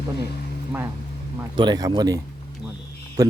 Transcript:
ตัวนี้มา ตัวใดครับงวดนี้ งวดนี้ เพิ่น